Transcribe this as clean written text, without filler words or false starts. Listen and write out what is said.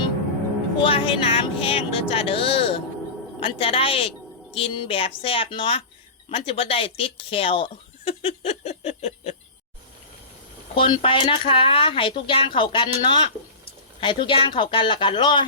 คั่วให้น้ำแห้งเด้อจ้าเด้อ มันจะได้กินแบบแซ่บเนาะ มันจะบ่ได้ติดแข้ว คนไปนะคะ ให้ทุกอย่างเข้ากันเนาะ ให้ทุกอย่างเข้ากันแล้วก็รอ